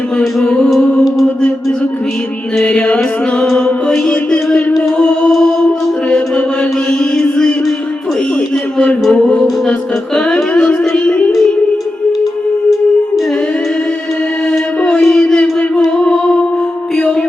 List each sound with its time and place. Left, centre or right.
0.3 s music: centre
2.6 s music: centre
3.4 s music: centre
7.0 s mantra: centre
9.1 s music: centre
10.3 s a sound: centre
15.0 s a sound: centre